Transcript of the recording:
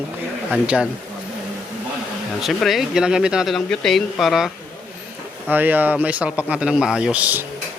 Andyan. Yan. Siyempre, ginagamitan natin ng butane para ay maisalpak natin ng maayos.